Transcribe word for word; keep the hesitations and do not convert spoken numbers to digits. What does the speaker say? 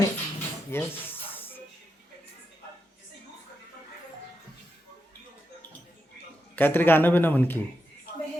Yes, काहीतरी गाणं बिणं म्हण की.